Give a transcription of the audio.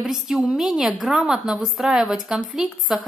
Обрести умение грамотно выстраивать конфликт,